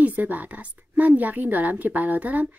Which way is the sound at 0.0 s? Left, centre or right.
Right.